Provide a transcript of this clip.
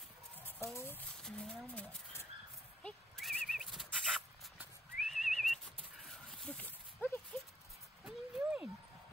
Oh man, oh man. Hey. Look at, hey, what are you doing?